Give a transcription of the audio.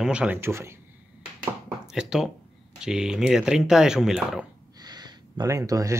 Vamos al enchufe. Esto, si mide 30, es un milagro, ¿vale? Entonces.